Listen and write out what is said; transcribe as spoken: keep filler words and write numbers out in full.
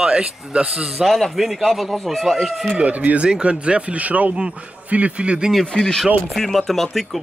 Echt, das sah nach wenig Arbeit aus, aber es war echt viel, Leute. Wie ihr sehen könnt, sehr viele Schrauben, viele, viele Dinge, viele Schrauben, viel Mathematik.